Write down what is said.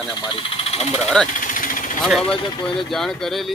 અને અમારી નમ્ર અરજ. આ બાબતે કોઈને જાણ કરેલી?